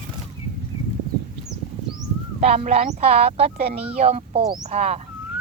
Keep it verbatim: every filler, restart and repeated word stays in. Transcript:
ตามร้านค้าก็จะนิยมปลูกค่ะ